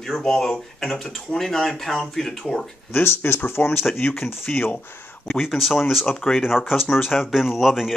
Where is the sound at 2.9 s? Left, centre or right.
Left.